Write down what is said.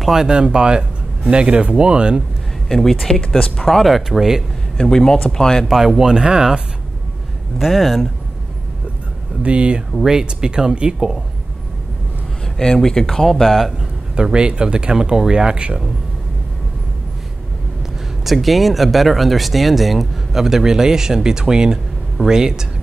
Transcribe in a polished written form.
Multiply them by -1, and we take this product rate and we multiply it by 1/2, then the rates become equal. And we could call that the rate of the chemical reaction. To gain a better understanding of the relation between rate,